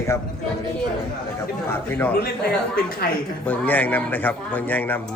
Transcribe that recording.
ครับ นะครับฝากพี่น้อง รู้เล่นแล้วเป็นใคร เบิ่งแย่งนำนะครับ เบิ่งแย่งนำ